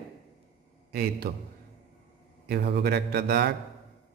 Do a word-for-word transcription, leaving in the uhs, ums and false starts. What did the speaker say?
এই তো এভাবে করে একটা দাগ।